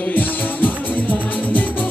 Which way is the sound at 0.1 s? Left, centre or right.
Left.